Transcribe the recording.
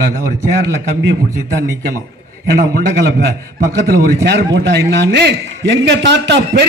ஒரு சேர்ல கம்பியை பிடிச்சிட்டு தான் நிற்கணும். ஏன்னா முண்டக்கலப்ப பக்கத்தில் ஒரு சேர் போட்டா என்னான்னு எங்க தாத்தா.